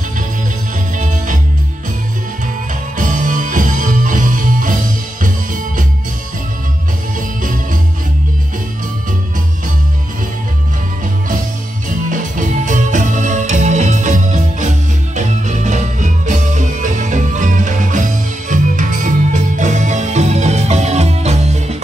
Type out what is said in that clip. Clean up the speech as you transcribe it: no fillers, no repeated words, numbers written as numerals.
(no speech)